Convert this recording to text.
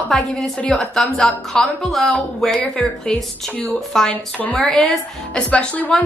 By giving this video a thumbs up, comment below where your favorite place to find swimwear is, especially ones